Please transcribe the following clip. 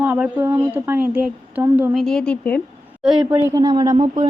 আবার পরিমাণ মতো পানি দিয়ে একদম দমে দিয়ে দিবে। তো এরপর এখানে আমার আম্মু।